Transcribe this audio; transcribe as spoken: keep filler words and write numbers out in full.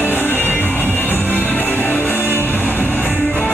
(no speech)